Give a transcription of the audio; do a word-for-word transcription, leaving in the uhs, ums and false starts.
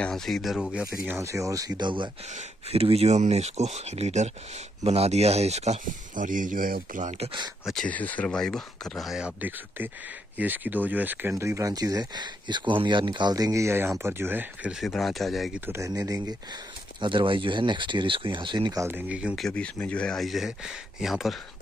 यहाँ से इधर हो गया, फिर यहाँ से और सीधा हुआ है, फिर भी जो हमने इसको लीडर बना दिया है इसका, और ये जो है अब प्लांट अच्छे से सर्वाइव कर रहा है। आप देख सकते हैं ये इसकी दो जो है सेकेंडरी ब्रांचेज है, इसको हम या निकाल देंगे या यहाँ पर जो है फिर से ब्रांच आ जाएगी तो रहने देंगे, अदरवाइज जो है नेक्स्ट ईयर इसको यहाँ से निकाल देंगे, क्योंकि अभी इसमें जो है आइज है यहाँ पर।